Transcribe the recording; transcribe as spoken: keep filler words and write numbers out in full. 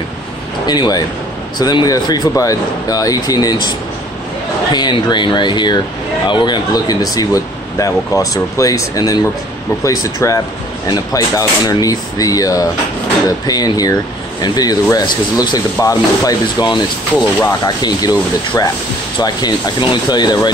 Anyway, so then we got a three foot by uh, eighteen inch pan drain right here. Uh, we're gonna have to look into see what that will cost to replace, and then re replace the trap and the pipe out underneath the, uh, the pan here, and video the rest, because it looks like the bottom of the pipe is gone. It's full of rock. I can't get over the trap, so I can't. I can only tell you that right